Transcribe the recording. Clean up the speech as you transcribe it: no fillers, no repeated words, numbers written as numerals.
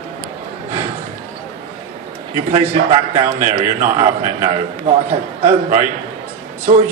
You place it back down there, you're not having it now. Right, okay. Right? So what would